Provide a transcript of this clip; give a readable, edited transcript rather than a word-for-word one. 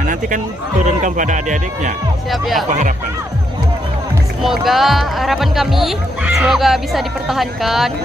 Nanti kan turunkan pada adik-adiknya. Siap ya. Apa harapan? Semoga harapan kami semoga bisa dipertahankan.